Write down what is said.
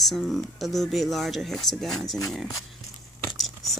Some a little bit larger hexagons in there.